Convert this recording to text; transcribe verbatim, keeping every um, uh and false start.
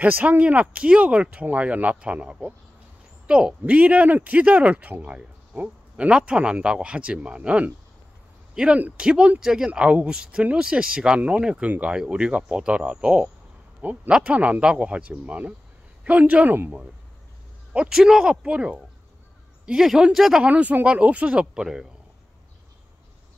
회상이나 기억을 통하여 나타나고 또 미래는 기대를 통하여 어? 나타난다고 하지만은 이런 기본적인 아우구스티누스의 시간론에 근거하여 우리가 보더라도 어? 나타난다고 하지만은 현재는 뭐예요? 어, 지나가 버려. 이게 현재다 하는 순간 없어져 버려요.